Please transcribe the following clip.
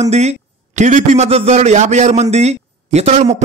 మంది, టీడీపీ మద్దతుదారులు 56 మంది, ఇతరులు.